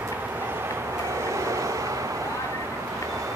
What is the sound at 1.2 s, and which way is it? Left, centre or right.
Vehicle, right.